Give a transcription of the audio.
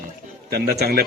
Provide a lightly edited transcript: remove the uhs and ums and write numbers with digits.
त्यांना चांगल्या.